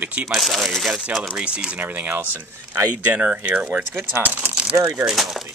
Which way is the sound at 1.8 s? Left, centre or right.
Right.